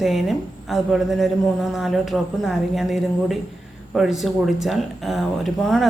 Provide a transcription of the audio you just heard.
തേനും അതുപോലെ തന്നെ ഒരു 3-4 ഡ്രോപ്പ് നാരങ്ങാ നീരും കൂടി ഒഴിച്ച് കുടിച്ചാൽ ഒരുപാട്.